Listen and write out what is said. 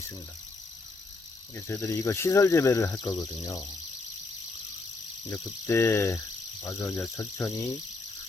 있습니다. 이게 저희들이 이거 시설 재배를 할 거거든요. 근데 그때 와서 이제 천천히.